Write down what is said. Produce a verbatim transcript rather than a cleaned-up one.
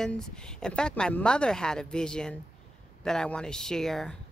In fact, my mother had a vision that I want to share.